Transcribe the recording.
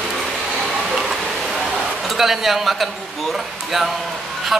Untuk kalian yang makan bubur yang